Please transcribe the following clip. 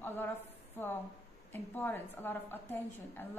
A lot of importance, a lot of attention, a